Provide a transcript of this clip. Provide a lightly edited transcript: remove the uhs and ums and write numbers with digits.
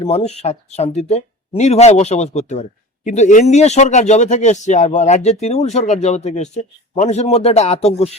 মানুষ শান্তিতে নির্ভয়ে বসবাস করতে পারে। কিন্তু এনডিএ সরকার যবে থেকে এসছে আর রাজ্যের তৃণমূল সরকার যবে থেকে এসছে, মানুষের মধ্যে একটা আতঙ্ক।